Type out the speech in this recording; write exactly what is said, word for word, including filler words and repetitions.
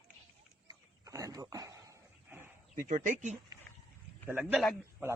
Ayan po. Picture taking. Dalag-dalag. Wala.